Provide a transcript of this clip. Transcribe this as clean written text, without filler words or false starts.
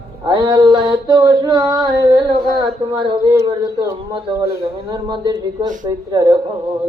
আয় আল্লাহ, এত অসহায় বেলকা তোমার হাবিবর যত উম্মত অকল জমিনর মধ্যে শিকস্ত অইতরা রে।